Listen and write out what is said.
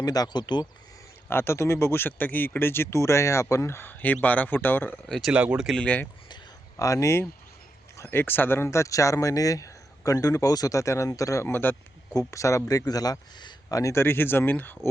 मी दाखवतो. आता तुम्ही बघू शकता की इकडे जी तूर आहे, आपण हे 12 फुटावर याची लागवड केलेली आहे आणि एक साधारणतः 4 महिने कंटिन्यू पाऊस होता, त्यानंतर मधात खूप सारा ब्रेक झाला आणि तरी ही जमीन.